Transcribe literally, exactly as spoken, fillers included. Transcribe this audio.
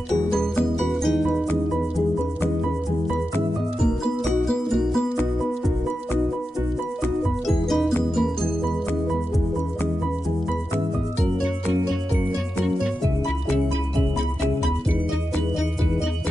(no speech)